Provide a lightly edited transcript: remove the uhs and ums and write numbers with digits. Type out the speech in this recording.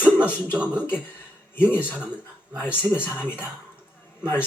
말씀만 순종하면 그러니까 영의 사람은 말씀의 사람이다. 말씀.